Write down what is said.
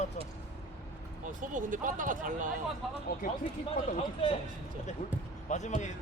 아, 소보 근데 빠따가 달라. 걔 프리킥 빠따 왜 이렇게 비싸? 진짜. 마지막에.